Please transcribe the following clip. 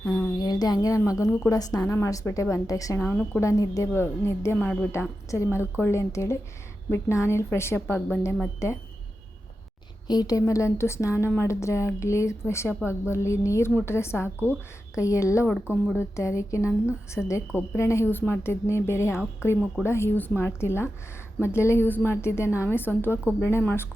ಹೇಳಿದೆ. ಹಂಗೆ ನನ್ನ ಮಗನಿಗೂ ಕೂಡ ಸ್ನಾನ ಮಾಡಿಸ್ಬಿಟ್ಟೆ ಬಂದ ತಕ್ಷಣ. ಅವನು ಕೂಡ ನಿದ್ದೆ ಮಾಡಿಬಿಟ್ಟ. ಸರಿ ಮಲ್ಕೊಳ್ಳಿ ಅಂತೇಳಿ ಬಿಟ್ಟು ನಾನಿಲ್ಲಿ ಫ್ರೆಶ್ ಅಪ್ ಆಗಿ ಬಂದೆ. ಮತ್ತೆ ಈ ಟೈಮಲ್ಲಂತೂ ಸ್ನಾನ ಮಾಡಿದ್ರೆ ಆಗಲಿ, ಫ್ರೆಶ್ ಅಪ್ ಆಗಿ ಬರಲಿ, ನೀರು ಮುಟ್ರೆ ಸಾಕು ಕೈಯೆಲ್ಲ ಒಡ್ಕೊಂಬಿಡುತ್ತೆ. ಅದಕ್ಕೆ ನಾನು ಸದ್ಯಕ್ಕೆ ಕೊಬ್ಬರಿ ಎಣ್ಣೆ ಯೂಸ್ ಮಾಡ್ತಿದ್ದೀನಿ, ಬೇರೆ ಯಾವ ಕ್ರೀಮು ಕೂಡ ಯೂಸ್ ಮಾಡ್ತಿಲ್ಲ. ಮೊದಲೆಲ್ಲ ಯೂಸ್ ಮಾಡ್ತಿದ್ದೆ, ನಾವೇ ಸ್ವಂತವಾಗಿ ಕೊಬ್ಬರಿ ಎಣ್ಣೆ.